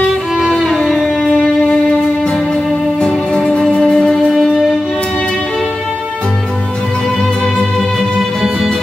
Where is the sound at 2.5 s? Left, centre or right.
Centre.